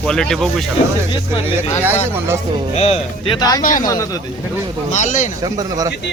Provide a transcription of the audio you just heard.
Quality बघू शकता. म्हणलो असतो. ते तर 80 म्हणत होते. 100 ना बरं.